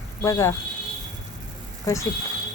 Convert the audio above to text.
बघा कशी.